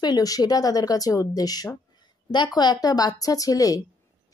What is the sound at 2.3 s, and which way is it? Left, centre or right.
Speech, left.